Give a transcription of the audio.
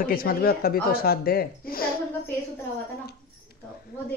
किस्मत भी कभी तो साथ दे। जिस तरह से उनका फेस उतरा हुआ था ना, तो वो।